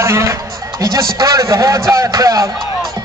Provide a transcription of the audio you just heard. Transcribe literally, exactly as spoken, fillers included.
He just squirted the whole entire crowd.